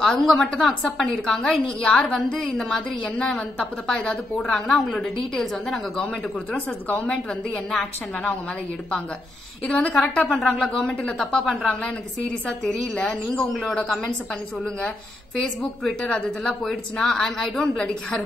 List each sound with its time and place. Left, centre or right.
0.0 s a woman's voice: centre
6.5 s speech: centre
9.7 s speech: centre
10.2 s a woman's voice: centre
15.3 s speech: centre